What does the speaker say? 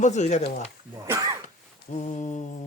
บ่ซื้อจ้ะแต่ว่า บ่